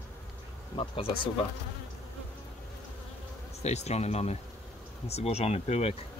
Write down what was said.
Matka zasuwa. Z tej strony mamy złożony pyłek.